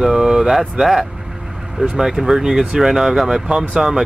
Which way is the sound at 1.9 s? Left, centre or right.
Centre.